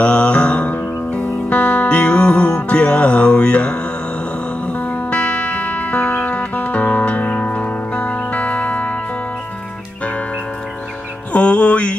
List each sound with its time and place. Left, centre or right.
0.0 s music: left
4.7 s music: left
11.3 s music: left